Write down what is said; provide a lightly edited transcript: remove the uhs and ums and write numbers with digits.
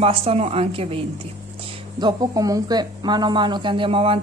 Bastano anche 20. Dopo comunque mano a mano che andiamo avanti.